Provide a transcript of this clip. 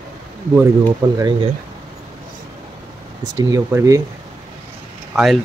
Bore भी open करेंगे। Piston के ऊपर भी ऑयल।